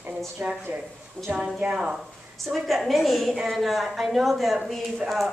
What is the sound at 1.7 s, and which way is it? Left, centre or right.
Speech, centre.